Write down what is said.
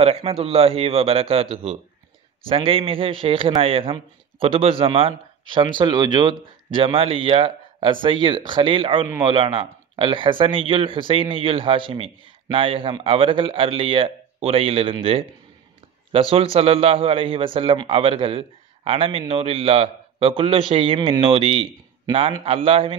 ரஹ்மத்துல்லாஹி வ பரகாத்துஹு. சங்கைமிகு ஷேக் நாயகம் குதுபு ஜமான் ஷம்சுல் உஜூத் ஜமாலியா அசையீத் ஹலீல் அவுன் மௌலானா அல் ஹசனியுல் ஹுசைனியுல் ஹாஷிமி நாயகம் அவர்கள் அருளிய உரையிலிருந்து, ரசூல் ஸல்லல்லாஹு அலைஹி வஸல்லம் அவர்கள் அனமின் நூரில்லா வ குல்லு ஷையின் மின்னூரி, நான் அல்லாஹ்வின்